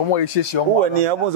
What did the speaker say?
Wɔn a yɛsiesie wɔn. Wowɔ ani a, wobɛhu.